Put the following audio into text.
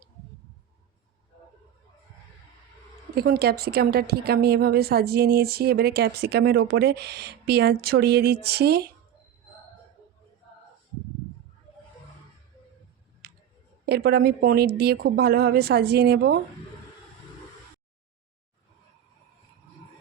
দেখুন, ক্যাপসিকামটা ঠিক আমি এভাবে সাজিয়ে নিয়েছি। এবারে ক্যাপসিকামের ওপরে পেঁয়াজ ছড়িয়ে দিচ্ছি। এরপর আমি পনির দিয়ে খুব ভালোভাবে সাজিয়ে নেব।